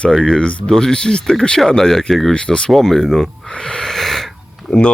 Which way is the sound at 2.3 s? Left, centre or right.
Centre.